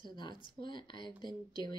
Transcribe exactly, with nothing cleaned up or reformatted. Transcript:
So that's what I've been doing.